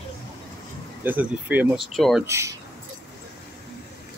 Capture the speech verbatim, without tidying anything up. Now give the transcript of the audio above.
This is the famous church.